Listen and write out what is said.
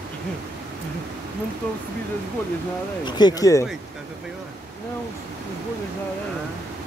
Não estão a subir as bolhas na areia. Porquê que é? Estás a peidar? Não, as bolhas na areia.